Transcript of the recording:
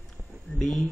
D.